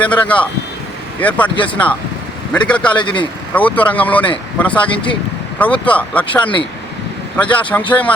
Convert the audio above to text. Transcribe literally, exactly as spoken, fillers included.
కేంద్రంగా ఏర్పాటు చేసిన మెడికల్ కాలేజీని ప్రభుత్వ రంగంలోనే కొనసాగించి ప్రభుత్వ లక్ష్యాన్ని ప్రజా సంక్షేమ.